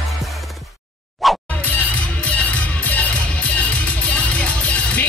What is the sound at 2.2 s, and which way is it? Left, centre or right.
Music, left.